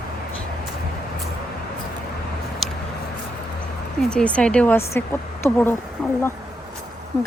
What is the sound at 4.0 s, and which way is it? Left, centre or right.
A woman's voice, centre.